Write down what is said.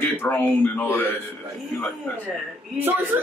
Get thrown and all that. Like, you like that. Yeah. So